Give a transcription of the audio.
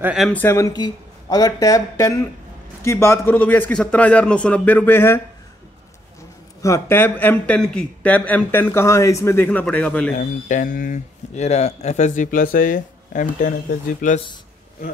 M7 की। अगर tab 10 की बात करूँ तो भैया इसकी 17,990 रुपये है। हाँ, टैब M10 की, टैब M10 कहाँ है इसमें देखना पड़ेगा पहले। M10 ये रहा, FSG plus है ये, M10 FSG plus।